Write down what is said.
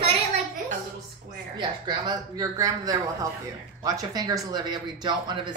Cut it like this? A little square. Yes, Grandma, your grandma there will help you. Watch your fingers, Olivia. We don't want to